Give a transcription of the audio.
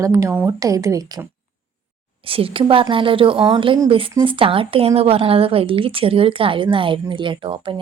Not ചെയ്ത് വെക്കും. ശരിക്കും പറഞ്ഞാലൊരു online business start ചെയ്യുകയെന്ന് പറഞ്ഞാൽ അത് വലിയ ചെറിയൊരു കാര്യമൊന്നും ആയിരുന്നില്ല കേട്ടോ. അപ്പം.